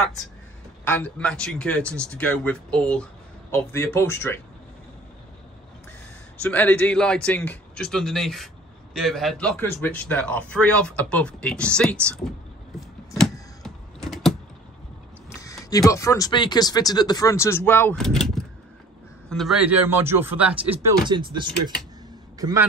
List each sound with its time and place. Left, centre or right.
0.8 s a man's voice: centre
6.4 s a man's voice: centre
13.2 s typing: centre
15.2 s a sound: centre
15.9 s a man's voice: centre
21.1 s a man's voice: centre